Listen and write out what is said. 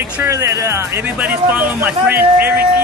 Make sure that everybody's following my friend Eric.